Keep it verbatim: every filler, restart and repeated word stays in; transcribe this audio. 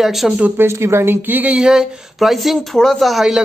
Action toothpaste की branding की गई है। प्राइसिंग थोड़ा सा हाई लग।